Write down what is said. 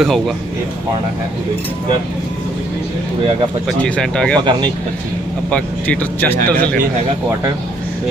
दिखाऊगा। ये पाना है उरे, इधर उरे आ गया 25 सेंट आ गया। करने 25। आपा चीटर चेस्टर से लेना। हैगा क्वार्टर।